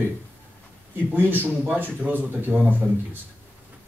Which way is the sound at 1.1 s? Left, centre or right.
Right.